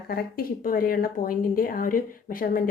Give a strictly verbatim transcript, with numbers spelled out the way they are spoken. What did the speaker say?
Correct hip വരെയുള്ള പോയിൻറ്റിന്റെ ആ ഒരു മെഷർമെൻറ്റ്.